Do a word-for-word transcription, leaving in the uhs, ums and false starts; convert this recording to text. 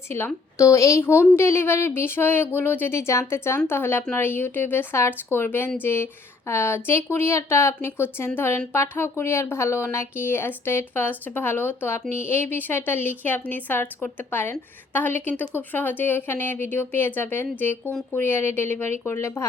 ছিলাম। তো এই হোম ডেলিভারির বিষয়গুলো যদি জানতে চান, তাহলে আপনারা ইউটিউবে সার্চ করবেন যে যে কুরিয়ারটা আপনি খুঁজছেন, ধরেন পাঠাও কুরিয়ার ভালো নাকি স্টেড ফাস্ট ভালো, তো আপনি এই বিষয়টা লিখে আপনি সার্চ করতে পারেন। তাহলে কিন্তু খুব সহজেই ওইখানে ভিডিও পেয়ে যাবেন যে কোন কুরিয়ারে ডেলিভারি করলে ভালো।